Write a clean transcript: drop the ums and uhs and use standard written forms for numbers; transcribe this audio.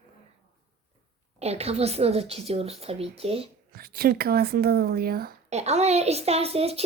Kafasına da çiziyoruz tabii ki. Çünkü kafasında da oluyor. Ama isterseniz.